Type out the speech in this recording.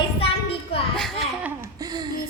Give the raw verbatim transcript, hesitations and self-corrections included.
สั้นดีกว่าค่ะ มี